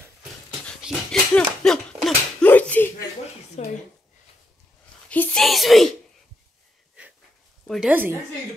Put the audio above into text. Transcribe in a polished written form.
No, no, no, Marcy. Sorry. He sees me! Or does he?